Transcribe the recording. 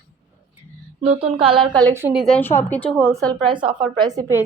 নতুন colour, collection, design সব কিছু wholesale price, offer প্রাইসে পেয়ে।